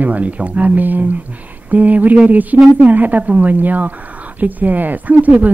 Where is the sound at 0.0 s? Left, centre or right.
Right.